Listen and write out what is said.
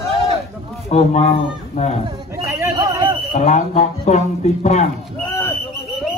អូមកណា តឡើងដល់ខ្ទង់ទី5។